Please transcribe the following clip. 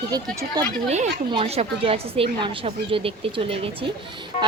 থেকে কিছুটা দূরে একটু মনসা পুজো আছে, সেই মনসা পুজো দেখতে চলে গেছি।